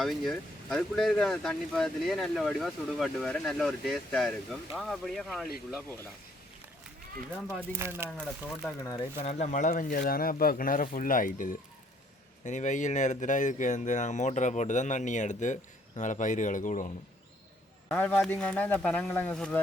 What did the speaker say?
அவிஞ்சு அதுக்குள்ளே இருக்கிற அந்த தண்ணி பதத்துலேயே நல்ல வடிவாக சுடுபட்டு வர நல்ல ஒரு டேஸ்ட்டாக இருக்கும். வாங்க அப்படியே காணொலிக்குள்ளே போகலாம். இதுதான் பார்த்தீங்கன்னா எங்களோட தோட்ட கிணறு. இப்போ நல்ல மழை பெஞ்சதானே அப்போ கிணறு ஃபுல்லாக ஆகிட்டுது. இனி வெயில் நேரத்தில் இதுக்கு வந்து நாங்கள் மோட்டரை போட்டு தான் தண்ணியை எடுத்து எங்களை பயிர்களுக்கு விடணும். நாங்கள் பார்த்தீங்கன்னா இந்த பனங்கிழங்கு சுடுற.